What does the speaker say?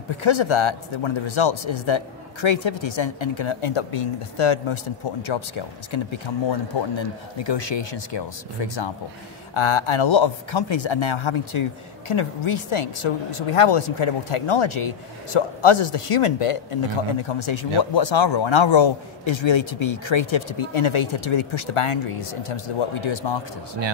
Because of that, one of the results is that creativity is going to end up being the third most important job skill. It's going to become more important than negotiation skills, for example. And a lot of companies are now having to kind of rethink. So we have all this incredible technology. So us as the human bit in the conversation, what's our role? And our role is really to be creative, to be innovative, to really push the boundaries in terms of what we do as marketers. Yeah.